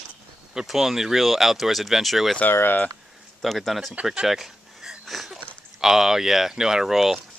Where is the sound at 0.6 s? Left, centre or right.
Centre.